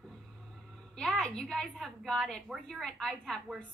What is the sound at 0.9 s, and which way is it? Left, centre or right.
A woman's voice, centre.